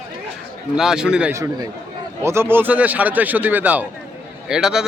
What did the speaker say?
না, শুনি নাই, শুনি নাই। ও তো বলছে যে 450 দিবে, দাও। এটা।